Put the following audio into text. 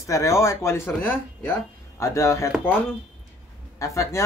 Stereo equalizernya ya, ada headphone, efeknya.